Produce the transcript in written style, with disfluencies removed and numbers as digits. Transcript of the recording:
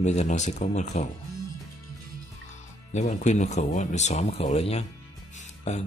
Bây giờ nó sẽ có mật khẩu. Nếu bạn quên mật khẩu, bạn phải xóa mật khẩu đấy nhá. Bạn.